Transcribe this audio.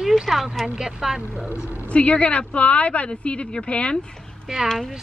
New saddle pen, get 5 of those. So you're gonna fly by the seat of your pants? Yeah, I'm just